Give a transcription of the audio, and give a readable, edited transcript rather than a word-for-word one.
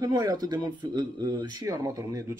Că nu ai atât de mult, și Armata României duce.